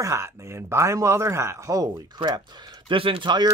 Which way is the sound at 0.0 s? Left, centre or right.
Right.